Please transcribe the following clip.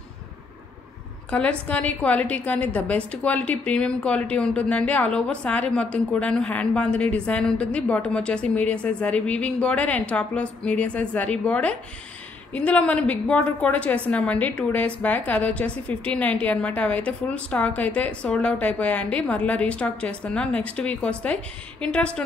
Colours కానీ quality కానీ the best quality, premium quality ఉంటుందండి. ఆల్ ఓవర్ శారీ మొత్తం కూడాను హ్యాండ్ బాందిని డిజైన్ ఉంటుంది. బాటమ్ వచ్చేసి medium size zari weaving border and టాప్లో medium size zari border. ఇందులో మనం బిగ్ బార్డర్ కూడా చేస్తున్నామండి 2 డేస్ బ్యాక్. అది వచ్చేసి 1590 అనమాట. అవైతే ఫుల్ స్టాక్ అయితే సోల్డ్ అవుట్ అయిపోయాయండి. మరలా రీస్టాక్ చేస్తున్నాం, నెక్స్ట్ వీక్ వస్తాయి. ఇంట్రెస్ట్.